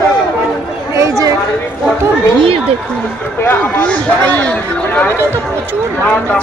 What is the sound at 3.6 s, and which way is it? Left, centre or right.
A man's voice, left.